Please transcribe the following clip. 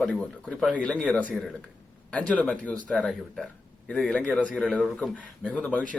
பதிவு ஒன்று, குறிப்பாக இலங்கை ரசிகர்களுக்கு. Angelo Matthews தயாராகிவிட்டார். இது இலங்கை ரசிகர்கள் எல்லோருக்கும் மிகுந்த மகிழ்ச்சி.